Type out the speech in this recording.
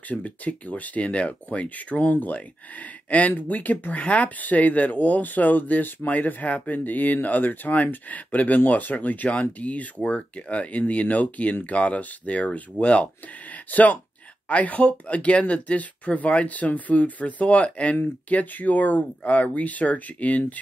In particular stand out quite strongly. And we could perhaps say that also this might have happened in other times, but have been lost. Certainly John Dee's work in the Enochian got us there as well. So I hope, again, that this provides some food for thought and gets your research into